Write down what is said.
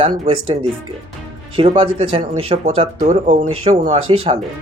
West ইন্ডিজকে। শিরোপা জিতেছেন 1975 ও 1979 সালে।